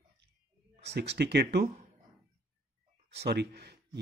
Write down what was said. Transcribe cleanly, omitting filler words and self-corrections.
60K2, sorry.